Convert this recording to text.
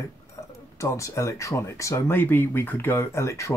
Dance electronic. So maybe we could go electronic.